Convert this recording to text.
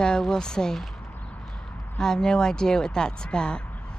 So we'll see. I have no idea what that's about.